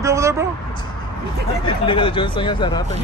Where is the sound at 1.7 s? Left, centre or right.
Centre.